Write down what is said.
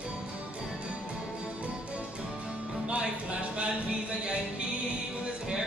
My Flashman, he's a Yankee with his hair.